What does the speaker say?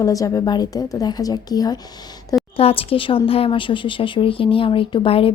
যাবে বাড়িতে। তো দেখা যাক কী হয়। তো আজকে সন্ধ্যায় আমার শ্বশুর শাশুড়িকে নিয়ে আমরা একটু বাইরে।